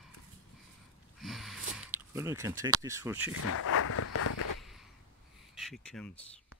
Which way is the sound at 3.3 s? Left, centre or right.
Left.